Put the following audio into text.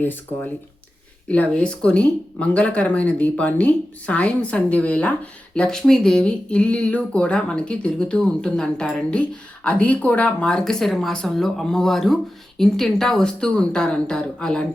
వేసుకోవాలి. ఇలా వేసుకొని మంగళకరమైన దీపాన్ని సాయం సంధ్య వేళ లక్ష్మీదేవి ఇల్లిల్లు కూడా మనకి తిరుగుతూ ఉంటుందంటారండి. అది కూడా మార్గశిర మాసంలో అమ్మవారు ఇంటింటా వస్తూ ఉంటారంటారు. అలాంటి.